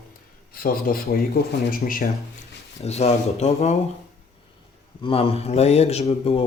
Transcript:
Sos do słoików, on już mi się zagotował. Mam lejek, żeby było